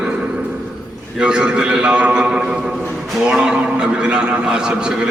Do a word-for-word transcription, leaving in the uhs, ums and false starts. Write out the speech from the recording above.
ഈ അവസരത്തിൽ എല്ലാവർക്കും ഓണം നബിദിന ആശംസകൾ.